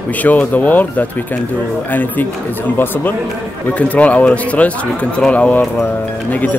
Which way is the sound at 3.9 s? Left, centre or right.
Centre.